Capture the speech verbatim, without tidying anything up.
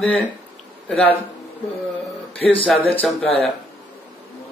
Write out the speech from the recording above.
ने राज फेस ज्यादा चमकाया।